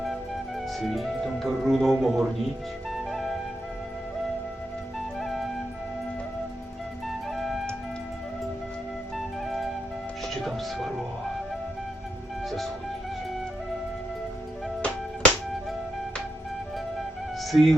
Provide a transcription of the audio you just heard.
Цвітом перуном огорніть. Щитом Сварога заслоніть. Сил.